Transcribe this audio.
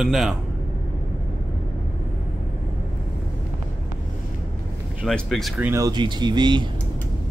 Now. It's a nice big screen LG TV.